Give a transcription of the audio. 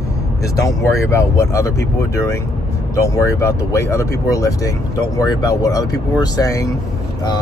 Is don't worry about what other people are doing. Don't worry about the weight other people are lifting. Don't worry about what other people are saying.